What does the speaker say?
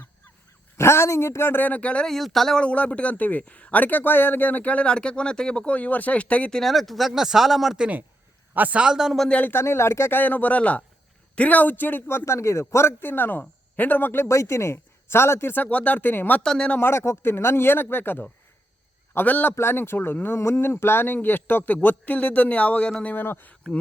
Planning ಇಟ್ಕೊಂಡ್ರೆ ಏನು ಕೇಳಿದ್ರೆ ಇಲ್ಲಿ ತಲೆ ಒಳಗೆ ಹುಳ ಬಿಟ್ಕೊಂತೀವಿ. ಅಡಿಕೆ ಕಾಯಿ ಏನು ಕೇಳಿದ್ರೆ ಅಡಿಕೆ ಕೊನೆ ತೆಗಿಬೇಕು, ಈ ವರ್ಷ ಇಷ್ಟು ತೆಗಿತೀನಿ ಅಂದರೆ ತಕ್ಕನ ಸಾಲ ಮಾಡ್ತೀನಿ. ಆ ಸಾಲದವನು ಬಂದು ಎಳಿತಾನೆ, ಇಲ್ಲಿ ಅಡಿಕೆ ಕಾಯಿ ಏನೂ ಬರೋಲ್ಲ. ತಿರ್ಗಾ ಹುಚ್ಚಿಡಿತು ಮತ್ತು ನನಗೆ ಇದು ಕೊರಗ್ತೀನಿ ನಾನು, ಹೆಂಡ್ರ ಮಕ್ಳಿಗೆ ಬೈತೀನಿ, ಸಾಲ ತೀರ್ಸೋಕೆ ಒದ್ದಾಡ್ತೀನಿ, ಮತ್ತೊಂದೇನೋ ಮಾಡೋಕೆ ಹೋಗ್ತೀನಿ. ನನಗೆ ಏನಕ್ಕೆ ಬೇಕದು? ಅವೆಲ್ಲ ಪ್ಲ್ಯಾನಿಂಗ್ ಸುಳ್ಳು. ನೀವು ಮುಂದಿನ ಪ್ಲ್ಯಾನಿಂಗ್ ಎಷ್ಟು ಹೋಗ್ತೀವಿ ಗೊತ್ತಿಲ್ಲದಿದ್ದನ್ನು ಯಾವಾಗೇನೋ ನೀವೇನೋ.